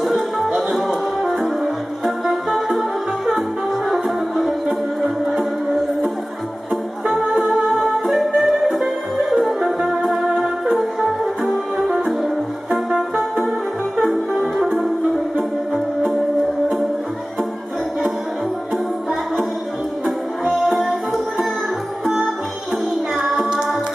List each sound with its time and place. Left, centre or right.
0.5 s music: right
0.7 s music: centre
3.9 s music: centre
7.2 s music: centre
20.1 s music: centre
23.1 s music: centre